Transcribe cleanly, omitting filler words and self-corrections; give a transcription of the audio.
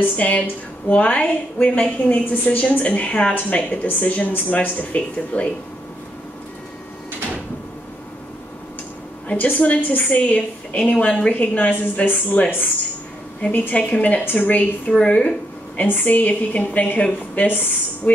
Understand why we're making these decisions and how to make the decisions most effectively. I just wanted to see if anyone recognizes this list. Maybe take a minute to read through and see if you can think of this, where